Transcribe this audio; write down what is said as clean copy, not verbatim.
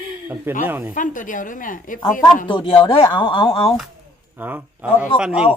มันเป็นแนวนี้ ฟันตัวเดียวด้วยแม่ FC เอาฟันตัวเดียวเด้อเอา เอาฟันวิ่ง